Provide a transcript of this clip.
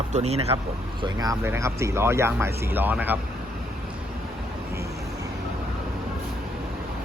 ตัวนี้นะครับผมสวยงามเลยนะครับสี่ล้อยางใหม่สี่ล้อนะครับ นี่